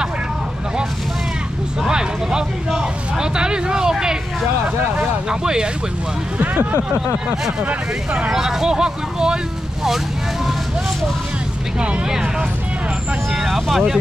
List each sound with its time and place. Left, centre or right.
1.8 s speech: centre
3.9 s a sound: centre
5.3 s speech: centre
6.4 s speech: right
7.6 s speech: right
8.3 s speech: centre
12.1 s speech: centre
13.3 s speech: centre